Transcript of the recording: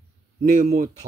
Nws mus thov.